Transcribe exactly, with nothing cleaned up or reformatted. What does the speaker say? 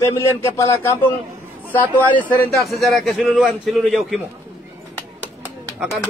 Pemilihan kepala kampung satu hari serentak secara keseluruhan seluruh Yahukimo. Akan.